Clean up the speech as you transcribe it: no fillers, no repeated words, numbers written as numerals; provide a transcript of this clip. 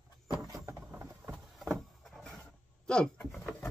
Done.